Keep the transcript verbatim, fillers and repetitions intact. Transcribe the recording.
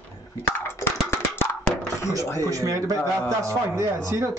Push, push me out a bit. That, that's fine. Yeah, so you don't.